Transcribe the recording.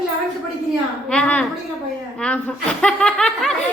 11th படிக்கிறியா? ஆ. படிக்கிற பையன். ஆமாம்.